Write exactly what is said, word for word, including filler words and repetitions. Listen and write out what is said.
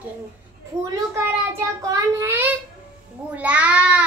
फूलों का राजा कौन है? गुलाब।